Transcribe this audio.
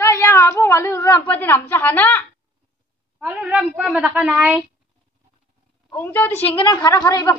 Ia abo walu rampa de namjahana. Walu rampa madakana ai. Ong·jaode seng·gnang kara kara iba.